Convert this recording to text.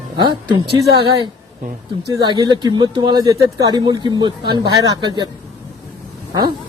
हा, तुमची जागा आहे, तुमच्या जागेला किंमत तुम्हाला देतात, काडीमोल किंमत, आणि बाहेर हाकलतात. हा.